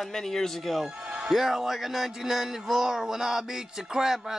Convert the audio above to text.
Many years ago. Yeah, like in 1994 when I beat the crap out